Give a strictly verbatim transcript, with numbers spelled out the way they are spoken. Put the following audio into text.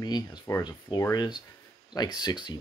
Me, as far as the floor is, it's like sixty.